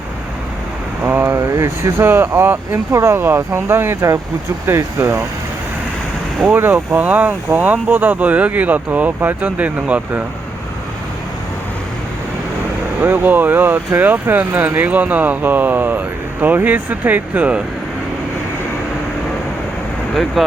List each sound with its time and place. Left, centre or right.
1.0 s speech: right
1.4 s speech: right
2.9 s speech: right
6.6 s speech: right
13.0 s speech: right